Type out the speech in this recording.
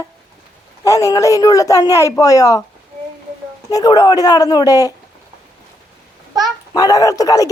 നിങ്ങൾ ഇതിന്റെ ഉള്ളിൽ തന്നെ ആയിപ്പോയോ? നിങ്ങൾക്ക് ഇവിടെ ഓടി നടന്നൂടെ? മഴ കാലത്ത് കളിക്കാൻ.